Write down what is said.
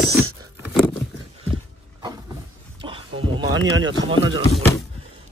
もうマニアにはたまんないじゃないですか、これ。